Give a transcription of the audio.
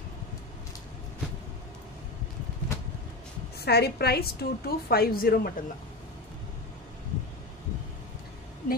Saree price 2250 மட்டும்தான்.